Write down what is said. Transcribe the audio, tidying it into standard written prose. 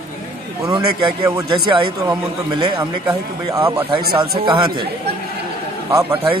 उन्होंने क्या किया, वो जैसे आई तो हम उनको मिले, हमने कहा कि भाई आप 28 साल से कहाँ थे, आप 28।